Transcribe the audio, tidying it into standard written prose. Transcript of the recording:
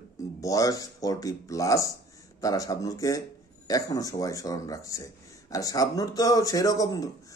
বয়স 40+, তারা শাবনূরকে এখনো সবাই স্মরণ রাখছে। আর শাবনূর তো সেরকম।